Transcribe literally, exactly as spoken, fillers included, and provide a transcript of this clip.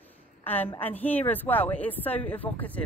Um, and here as well, it is so evocative.